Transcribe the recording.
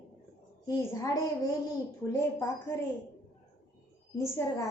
ही झाडे, वेली, फुले, पाखरे निसर्गा.